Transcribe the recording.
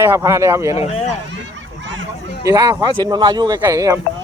ครับขนาดนี้ครับอีกหนึ่ง อีทางขวาสินมันมาอยู่ใกล้ๆนี่ครับ